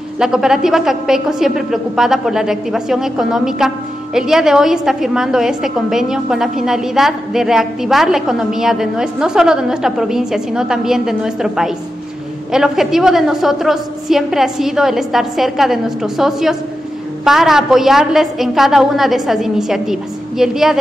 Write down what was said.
La cooperativa Cacpeco, siempre preocupada por la reactivación económica, el día de hoy está firmando este convenio con la finalidad de reactivar la economía no solo de nuestra provincia, sino también de nuestro país. El objetivo de nosotros siempre ha sido el estar cerca de nuestros socios para apoyarles en cada una de esas iniciativas. Y el día de